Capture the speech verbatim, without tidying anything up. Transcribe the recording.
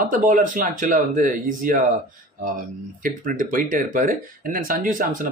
மற்ற பவுலர்ஸ்லாம் ஆக்சுவலாக வந்து ஈஸியாக ஹிட் பண்ணிட்டு போயிட்டே இருப்பார். And then Sanju சாம்சனை.